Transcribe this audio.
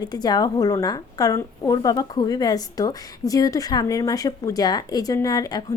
বাড়িতে যাওয়া হলো না, কারণ ওর বাবা খুবই ব্যস্ত, যেহেতু সামনের মাসে পূজা, এই জন্য আর এখন।